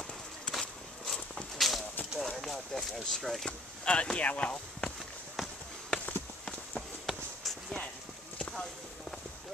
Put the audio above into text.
Yeah, no, I'm not that kind of stretcher. Yeah, well. Again, you should probably.